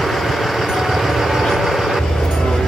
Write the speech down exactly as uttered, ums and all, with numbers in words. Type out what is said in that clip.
(no speech)